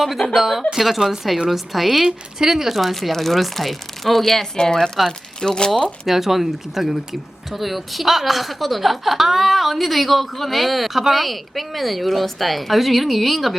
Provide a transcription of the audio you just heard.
마음에 든다. 제가 좋아하는 스타일 이런 스타일, 세련이가 좋아하는 스타일 약간 이런 스타일. 오, yes. 약간 요거 내가 좋아하는 느낌 딱 요 느낌. 저도 요 키링을 하나 샀거든요. 아, 언니도 이거 그거네. 네, 가방. 백매는 요런 스타일. 아, 요즘 이런 게 유행인가 봐요.